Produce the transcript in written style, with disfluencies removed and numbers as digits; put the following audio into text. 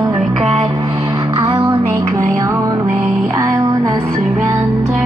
Regret. I will make my own way. I will not surrender.